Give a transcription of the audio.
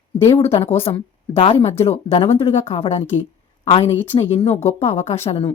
దేవుడు తన కోసం దారి మధ్యలో ధనవంతుడిగా కావడానికి ఆయన ఇచ్చిన ఎన్నో గొప్ప అవకాశాలను.